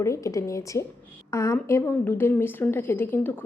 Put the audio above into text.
করে কেটে নিয়েছি। আম এবং দুধের মিশ্রণটা খেতে কিন্তু খুব।